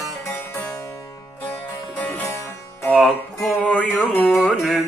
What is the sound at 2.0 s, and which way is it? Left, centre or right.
Music, left.